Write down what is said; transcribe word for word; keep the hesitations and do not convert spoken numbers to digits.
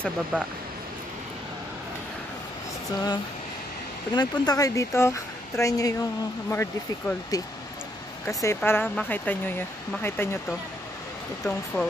Sa baba. So, pag nagpunta kayo dito, try nyo yung more difficulty. Kasi para makita nyo, makita nyo to, itong falls.